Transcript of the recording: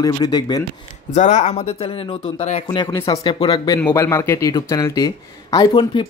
Video দেখবেন। যারা আমাদের চ্যানেলে নতুন তারা এখনই সাবস্ক্রাইব করে রাখবেন মোবাইল মার্কেট ইউটিউব চ্যানেলটি। আইফোন।